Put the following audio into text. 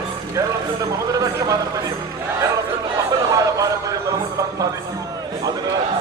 കേരളത്തിന്റെ മതനിരപേക്ഷ പാരമ്പര്യം, കേരളത്തിന്റെ സമ്പന്നമായ പാരമ്പര്യം നിലനിർത്താൻ സാധിക്കും. അതിന്.